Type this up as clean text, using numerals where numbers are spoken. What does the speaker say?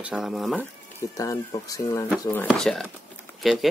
Usah lama-lama, kita unboxing langsung aja. Oke.